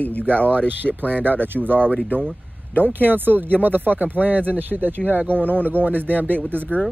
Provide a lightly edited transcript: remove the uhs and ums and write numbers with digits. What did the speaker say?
And you got all this shit planned out that you was already doing. Don't cancel your motherfucking plans and the shit that you had going on to go on this damn date with this girl.